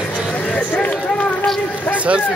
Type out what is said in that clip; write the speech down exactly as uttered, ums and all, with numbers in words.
Selfie.